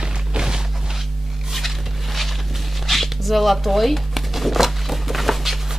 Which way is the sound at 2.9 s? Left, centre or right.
Centre.